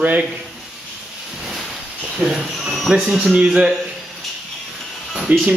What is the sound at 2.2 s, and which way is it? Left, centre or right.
Speech, centre.